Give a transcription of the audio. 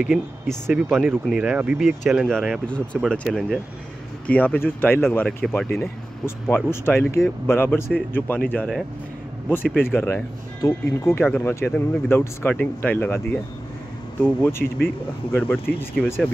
लेकिन इससे भी पानी रुक नहीं रहा है। अभी भी एक चैलेंज आ रहा है यहाँ पे, जो सबसे बड़ा चैलेंज है कि यहाँ पे जो टाइल लगवा रखी है पार्टी ने, उस टाइल के बराबर से जो पानी जा रहा है वो सीपेज कर रहा है। तो इनको क्या करना चाहिए था, इन्होंने विदाउट स्कार्टिंग टाइल लगा दी है, तो वो चीज़ भी गड़बड़ थी जिसकी वजह से अभी।